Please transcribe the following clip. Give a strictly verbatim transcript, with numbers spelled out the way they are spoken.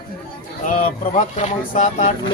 अ, प्रभाग क्रमांक सात, आठ.